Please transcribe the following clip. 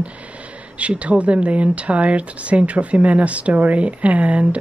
She told them the entire Saint Trofimena story, and